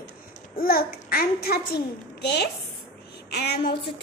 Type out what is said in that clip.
Look, I'm touching this and I'm also